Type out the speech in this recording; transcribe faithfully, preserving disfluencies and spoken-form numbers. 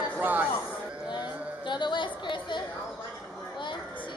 Right. One. Go to West, Carissa. One, two.